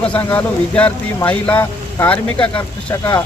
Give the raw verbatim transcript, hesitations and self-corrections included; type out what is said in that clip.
సంఘాలు, విద్యార్థి, మహిళా, కార్మిక, కర్షక.